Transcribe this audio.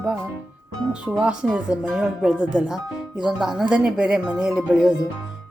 ತುಂಬ ಸುವಾಸನೆ ಇರ್ತದೆ ಮನೆಯೊಳಗೆ ಬೆಳೆದದ್ದಲ್ಲ. ಇದೊಂದು ಆನಂದನೇ ಬೇರೆ ಮನೆಯಲ್ಲಿ ಬೆಳೆಯೋದು.